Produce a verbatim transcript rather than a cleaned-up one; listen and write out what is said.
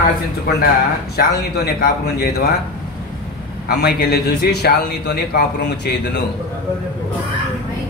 ఆశించకుండా శాలినితోనే కాపురం చేయదువా? అమ్మాయికి వెళ్ళి చూసి శాలినితోనే కాపురము చేయుదును.